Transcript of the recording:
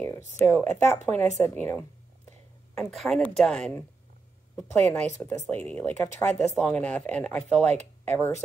So at that point I said, you know, I'm kind of done with playing nice with this lady. Like, I've tried this long enough, and I feel like ever so